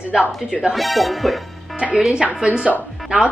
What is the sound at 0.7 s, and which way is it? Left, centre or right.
Speech, centre.